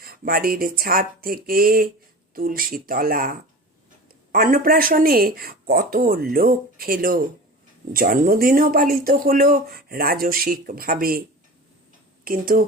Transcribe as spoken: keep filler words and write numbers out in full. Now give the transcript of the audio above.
বাড়ির ছাদ থেকে তুলসীতলা। অন্নপ্রাশনে কত লোক খেলো, জন্মদিনও পালিত হলো রাজসিকভাবে। কিন্তু।